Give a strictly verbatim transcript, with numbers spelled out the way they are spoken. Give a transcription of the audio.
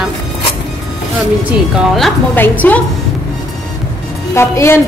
Rồi mình chỉ có lắp mỗi bánh trước, cặp yên.